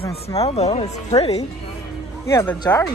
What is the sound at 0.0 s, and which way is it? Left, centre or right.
Speech, centre.